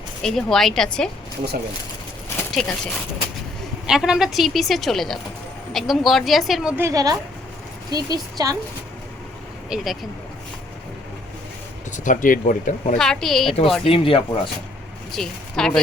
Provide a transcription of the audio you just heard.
এই যে হোয়াইট আছে। ঠিক আছে, এখন আমরা থ্রি পিসে চলে যাব। একদম গর্জিয়াসের মধ্যে যারা থ্রি পিস চান, এই দেখেন। হচ্ছে 38 বডিটা, মানে একেবারে 38 বডি। স্লিম যে আপুরা আছে। জি। পুরোটাই।